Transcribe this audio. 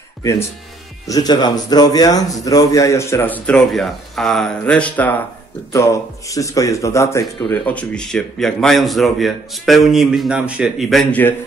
Więc życzę Wam zdrowia, zdrowia, jeszcze raz zdrowia, a reszta to wszystko jest dodatek, który oczywiście, jak mają zdrowie, spełni nam się i będzie.